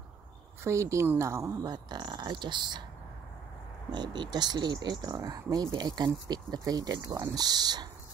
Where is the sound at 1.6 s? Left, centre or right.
Right.